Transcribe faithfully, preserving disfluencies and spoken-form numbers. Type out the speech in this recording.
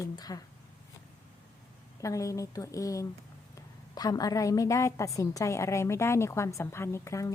งค่ะ ลังเลในตัวเอง ทำอะไรไม่ได้ตัดสินใจอะไรไม่ได้ในความสัมพันธ์ในครั้ง